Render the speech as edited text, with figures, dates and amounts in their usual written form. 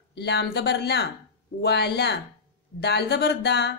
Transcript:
لام زبر لا، ولا، دال زبر دا.